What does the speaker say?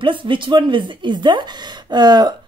Which one is the